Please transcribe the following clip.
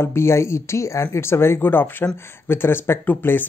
BIET, and it's a very good option with respect to placement.